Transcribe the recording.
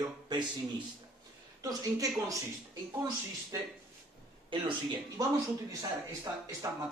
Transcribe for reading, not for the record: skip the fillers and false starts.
Pesimista. Entonces, ¿en qué consiste? Consiste en lo siguiente, y vamos a utilizar esta